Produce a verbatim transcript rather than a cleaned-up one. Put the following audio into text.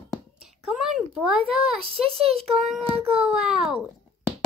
Come on, brother. Sissy's going to go out.